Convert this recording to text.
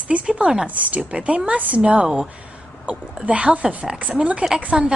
These people are not stupid. They must know the health effects. I mean, look at Exxon.